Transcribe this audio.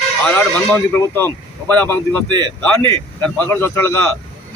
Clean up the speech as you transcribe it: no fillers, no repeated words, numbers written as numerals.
ఆనాడు మన్మోహన్ సింగ్ ప్రభుత్వం ఉపాధి హామీ పథకం దిగొస్తే దాన్ని గత 11 సంవత్సరాలుగా.